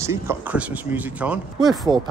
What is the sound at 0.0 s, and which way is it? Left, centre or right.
Speech, centre.